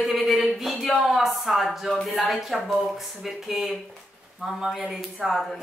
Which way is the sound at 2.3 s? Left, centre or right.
Centre.